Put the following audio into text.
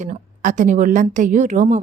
అతని ఒళ్ళంతయు రోమ.